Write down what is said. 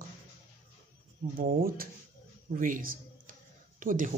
both ways. तो देखो।